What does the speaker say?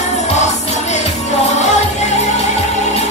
Osam.